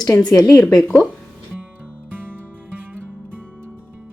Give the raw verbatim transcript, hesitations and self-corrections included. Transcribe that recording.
ಕನ್ಸಿಸ್ಟೆನ್ಸಿಯಲ್ಲಿ ಇರಬೇಕು.